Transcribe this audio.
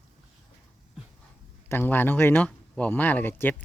ตั้งว่าเนาะเฮ้ยเนาะเว้ามาแล้วก็เจ็บ